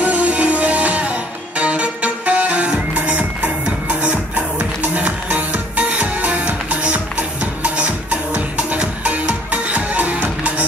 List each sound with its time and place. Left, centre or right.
0.0 s music: right